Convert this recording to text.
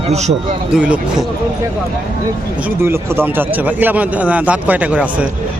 200। 2 লক্ষ। দর্শক, 2 লক্ষ দাম চাচ্ছে ভাই। এগুলো আপনার দাঁত কয়টা করে আছে?